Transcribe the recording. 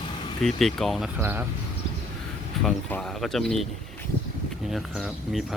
ที่ตีกลองนะครับ ฝั่งขวาก็จะมี นี่นะครับมีพระ